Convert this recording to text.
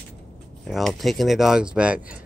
They're all taking their dogs back.